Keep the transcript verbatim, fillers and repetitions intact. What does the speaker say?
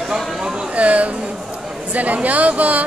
Zelenjava.